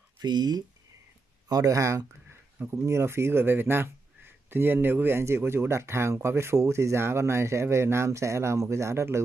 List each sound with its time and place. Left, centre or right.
0.2 s speech: right
1.5 s speech: right
2.8 s speech: right